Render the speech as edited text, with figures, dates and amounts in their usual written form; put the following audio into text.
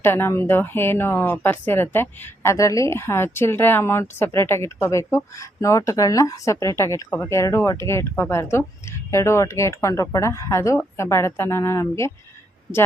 ನಮ್ಮದು ಏನು ಪರ್ಸ್ ಇರುತ್ತೆ, ಅದರಲ್ಲಿ ಚಿಲ್ಲರೆ ಅಮೌಂಟ್ ಸಪ್ರೇಟಾಗಿ ಇಟ್ಕೋಬೇಕು, ನೋಟ್ಗಳನ್ನ ಸಪ್ರೇಟಾಗಿ ಇಟ್ಕೋಬೇಕು. ಎರಡೂ ಒಟ್ಟಿಗೆ ಇಟ್ಕೋಬಾರ್ದು. ಎರಡೂ ಒಟ್ಟಿಗೆ ಇಟ್ಕೊಂಡ್ರೂ ಕೂಡ ಅದು ಬಡತನನ ನಮಗೆ.